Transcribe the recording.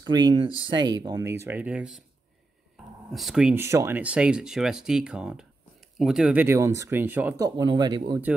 Screen save on these radios. A screenshot, and it saves it to your SD card. We'll do a video on screenshot. I've got one already, but we'll do